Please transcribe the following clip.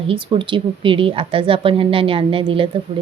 हीच पुढची पिढी. आता जर आपण ह्यांना ज्ञान नाही दिलं तर पुढे.